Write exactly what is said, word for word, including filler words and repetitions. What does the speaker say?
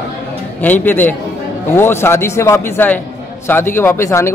यहीं पे थे। तो वो शादी से वापस आए, शादी के वापस आने के।